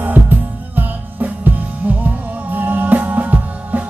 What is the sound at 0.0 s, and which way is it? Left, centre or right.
Music, right.